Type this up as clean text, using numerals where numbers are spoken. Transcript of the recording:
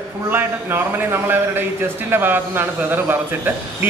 ഫുള്ളായിട്ട് നോർമലി നമ്മൾ അവരുടെ ഈ ചെസ്റ്റിന്റെ ഭാഗത്തു നിന്നാണ് ഫെദർ പറിച്ചിട്ട്.